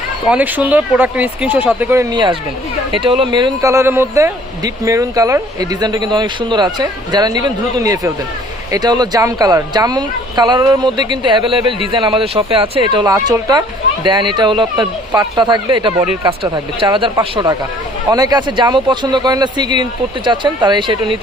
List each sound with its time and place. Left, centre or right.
0.3 s speech: centre